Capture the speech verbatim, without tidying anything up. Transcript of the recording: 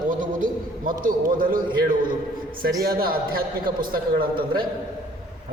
ಓದುವುದು ಮತ್ತು ಓದಲು ಹೇಳುವುದು. ಸರಿಯಾದ ಆಧ್ಯಾತ್ಮಿಕ ಪುಸ್ತಕಗಳಂತಂದರೆ.